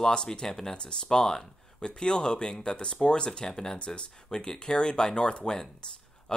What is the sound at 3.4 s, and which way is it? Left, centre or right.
Speech, left.